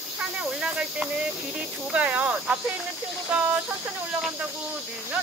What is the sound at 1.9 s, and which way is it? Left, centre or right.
Cricket, right.